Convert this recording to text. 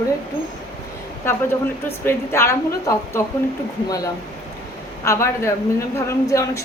করে একটু, তারপর যখন একটু স্প্রে দিতে আরাম হলো তখন একটু ঘুমালাম। আবার ভাবলাম যে অনেক।